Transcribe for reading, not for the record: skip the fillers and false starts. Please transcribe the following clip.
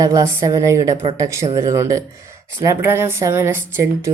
Glass 7iയുടെ protection വരുന്നുണ്ട്. Snapdragon 7s Gen 2.